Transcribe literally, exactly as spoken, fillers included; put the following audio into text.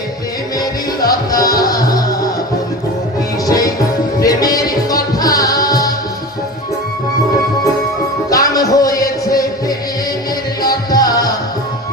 প্রেমের লতা, বলবো কি সেই প্রেমের কথা? কাম হয়েছে প্রেমের লতা।